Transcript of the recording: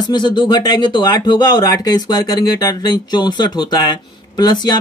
10 में से 2 घटाएंगे तो 8 होगा और 8 का स्क्वायर करेंगे तो 8 64 होता है, प्लस यहाँ।